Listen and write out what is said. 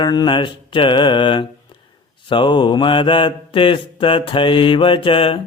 कर्णश्च सौमदत्तिस्तथैव च।